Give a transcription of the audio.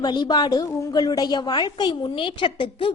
வழிபாடு உங்களுடைய வாழ்க்கை முன்னேற்றத்துக்கு.